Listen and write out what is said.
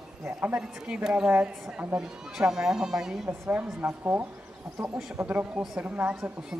Je americký dravec, Američané ho mají ve svém znaku, a to už od roku 1780.